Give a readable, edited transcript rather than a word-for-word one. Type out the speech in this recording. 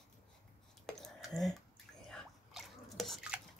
Yeah.